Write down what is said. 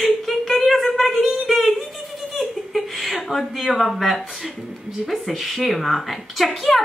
Che carino, sembra che ride. Oddio, vabbè. Questa è scema. Cioè, chi ha